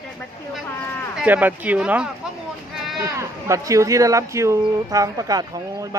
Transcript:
แจกบัตรคิวค่ะ แจกบัตรคิวเนาะ ข้อมูลค่ะ บัตรคิวที่ได้รับคิวทางประกาศของโรงพยาบาล